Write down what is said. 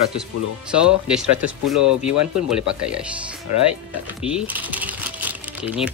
110. So D110 V1 pun boleh pakai guys. Alright, letak tepi. Okay, ni.